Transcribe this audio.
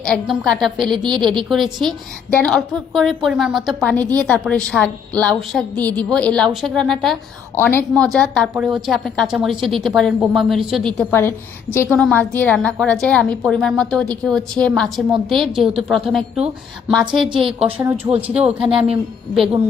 একদম কাটা ফেলে দিয়ে রেডি করেছি। দেন অল্প করে পরিমাণ মতো পানি দিয়ে তারপরে লাউ শাক দিয়ে দিব। এই লাউ শাক রান্নাটা অনেক মজা। তারপরে হচ্ছে আপনি কাঁচামরিচও দিতে পারেন, বোম্বা মরিচও দিতে পারেন, যে কোনো মাছ দিয়ে রান্না করা যায়। আমি পরিমাণ মতো ওদিকে হচ্ছে মাছের মধ্যে, যেহেতু প্রথমে একটু মাছের যে কষানো ঝোল ছিল ওখানে আমি বেগুন